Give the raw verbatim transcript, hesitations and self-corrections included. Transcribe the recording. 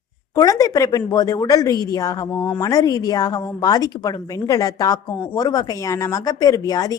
குழந்தை பிறப்பின் போது உடல் ரீதியாகவும் மன ரீதியாகவும் பாதிக்கப்படும் பெண்களை தாக்கும் ஒரு வகையான மகப்பேறு வியாதி.